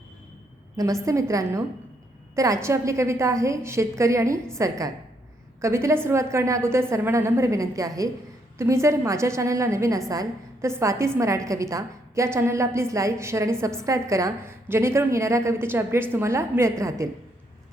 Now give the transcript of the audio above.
नमस्ते मित्रांनो, तर आजची आपली कविता आहे शेतकरी आणि सरकार. कवितेला सुरुवात करण्याअगोदर सर्वांना नम्र विनंती आहे, तुम्ही जर माझ्या चॅनलला नवीन असाल तर स्वातीच मराठी कविता या चॅनलला please like, share आणि सबस्क्राईब करा, जेणेकरून येणाऱ्या कवितेचे अपडेट्स तुम्हाला मिळत राहतील.